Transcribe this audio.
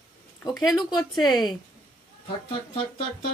ও খেলু করছে। থাক থাক থাক থাক থাক।